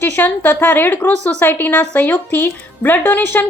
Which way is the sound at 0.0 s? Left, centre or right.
Left.